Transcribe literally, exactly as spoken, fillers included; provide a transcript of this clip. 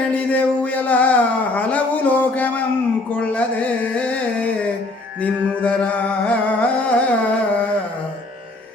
ಹೇಳಿದೆವು ಎಲ ಹಲವು ಲೋಕಮಂ ಕೊಳ್ಳದೆ ನಿನ್ನುದರ.